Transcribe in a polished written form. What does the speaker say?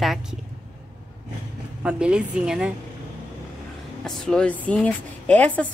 Tá aqui. Uma belezinha, né? As florzinhas. Essas